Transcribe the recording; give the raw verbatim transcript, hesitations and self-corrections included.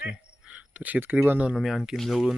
तर शेतकरी बांधवांनो, मी आणखीन जवळून.